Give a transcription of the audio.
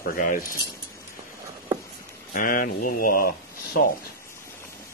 Guys, and a little salt.